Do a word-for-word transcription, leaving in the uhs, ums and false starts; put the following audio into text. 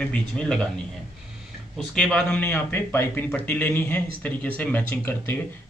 बीच में लगानी है। उसके बाद हमने यहाँ पे पाइपिंग पट्टी लेनी है इस तरीके से मैचिंग करते हुए।